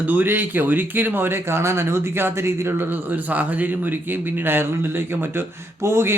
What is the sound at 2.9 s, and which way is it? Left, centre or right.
A man's voice, right.